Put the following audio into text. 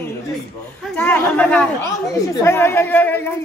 Dad, oh my God. Hey.